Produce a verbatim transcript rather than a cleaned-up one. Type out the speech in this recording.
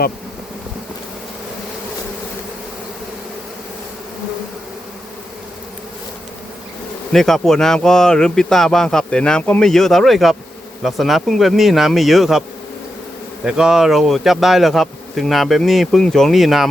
ครับ นี่ครับหัวน้ำก็เริ่มปิดตาบ้างครับ แต่น้ำก็ไม่เยอะเท่าไหรครับ ลักษณะพึ่งแบบนี้น้ำไม่เยอะครับ แต่ก็เราจับได้แล้วครับ ถึงน้ำแบบนี้พึ่งช่วงนี้น้ำ